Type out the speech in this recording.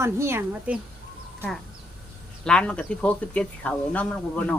อนเฮียงว่าติ ค่ะ หลานมันก็16 17สิเข้าแล้วเนาะมันก็บ่น้